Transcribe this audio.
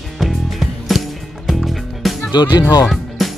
Jorginho.